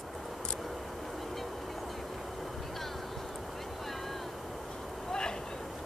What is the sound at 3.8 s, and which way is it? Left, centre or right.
Vehicle, centre.